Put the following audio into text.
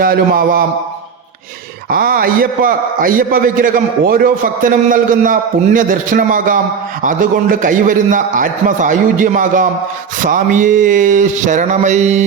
ാലുമാവാം. ആ അയ്യപ്പ വിഗ്രഹം ഓരോ ഭക്തനും നൽകുന്ന പുണ്യദർശനമാകാം. അതുകൊണ്ട് കൈവരുന്ന ആത്മസായുജ്യമാകാം. സ്വാമിയേ ശരണമയ്യപ്പ.